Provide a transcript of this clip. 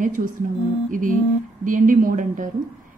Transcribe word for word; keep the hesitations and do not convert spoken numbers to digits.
చూస్తున్నాము. ఇది DND mode అంటారు.